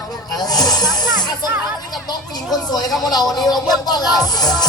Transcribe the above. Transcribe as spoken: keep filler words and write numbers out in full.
เอออ่ะส่งท้ายวันนี้กับน้องผู้หญิงคนสวยครับของเราวันนี้เราเบิ้ลว่าไง